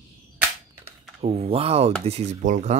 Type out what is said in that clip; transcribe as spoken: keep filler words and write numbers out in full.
Wow, this is Bolga.